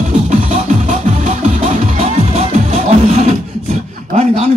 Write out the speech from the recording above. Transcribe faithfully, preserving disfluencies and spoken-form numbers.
아니, 아니, 아니 나는.